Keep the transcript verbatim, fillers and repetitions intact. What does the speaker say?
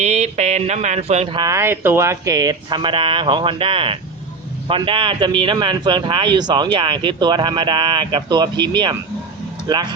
นี้เป็นน้ำมันเฟืองท้ายตัวเกรดธรรมดาของ Honda Honda จะมีน้ำมันเฟืองท้ายอยู่ สอง อย่างคือตัวธรรมดากับตัวพรีเมียม ราคา